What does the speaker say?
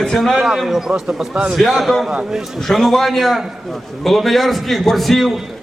Національним святом вшанування холодноярських борців.